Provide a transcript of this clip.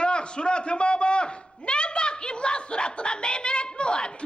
Bırak suratıma bak. Ne bakayım lan suratına, meymenet mi var?